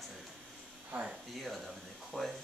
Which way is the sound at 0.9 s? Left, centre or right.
Right.